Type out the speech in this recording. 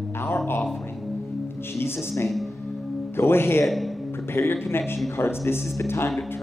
Our offering in Jesus' name. Go ahead, prepare your connection cards. This is the time to turn.